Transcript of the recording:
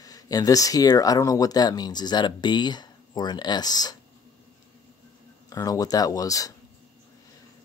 And this here, I don't know what that means. Is that a B or an S? I don't know what that was.